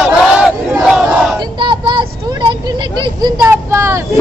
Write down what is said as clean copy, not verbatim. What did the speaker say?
Zindabad student unity Zindabad.